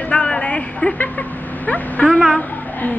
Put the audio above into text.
到了嘞。真的吗？嗯。